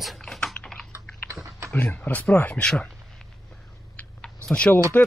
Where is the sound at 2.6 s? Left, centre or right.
Centre.